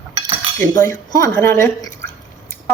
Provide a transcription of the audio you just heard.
กิ๋นตวย ฮ้อนขนาดเลย